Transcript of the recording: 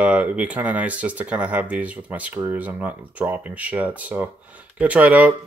It'd be kind of nice just to kind of have these with my screws. I'm not dropping shit. So, gonna try it out.